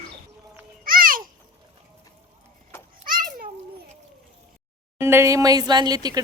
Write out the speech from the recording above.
मंडळी, म्हैस बांधली तिकडं.